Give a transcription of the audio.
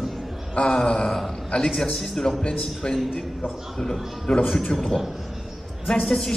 à l'exercice de leur pleine citoyenneté, de leurs futurs droits. Vaste sujet.